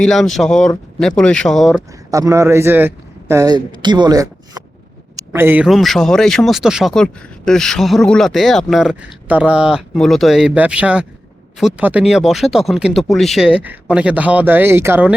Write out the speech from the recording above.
Milan শহর, Napoli শহর, আপনার এই যে কি বলে এই রোম শহর, এই সমস্ত সকল শহরগুলাতে আপনার তারা মূলত এই ব্যবসা ফুটপাতে নিয়ে বসে, তখন কিন্তু পুলিশে অনেকে ধাওয়া দেয় এই কারণে।